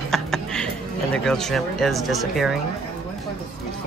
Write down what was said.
And the grilled shrimp is disappearing.